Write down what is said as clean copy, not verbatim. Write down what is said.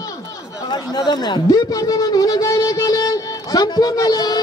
दीप प्रज्वलन हुन गइरहेकाले सम्पूर्णले।